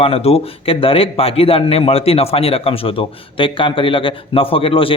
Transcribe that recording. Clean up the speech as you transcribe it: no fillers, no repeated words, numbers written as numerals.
હતું કે દરેક ભાગીદારને મળતી નફાની રકમ શોધો. તો એક કામ કરી લો કે નફો કેટલો છે?